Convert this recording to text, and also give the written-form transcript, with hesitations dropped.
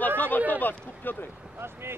Zobacz, zobacz, Piotrek.